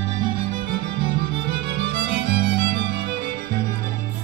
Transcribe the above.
(no speech)